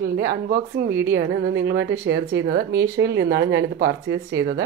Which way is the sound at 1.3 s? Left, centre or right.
Right.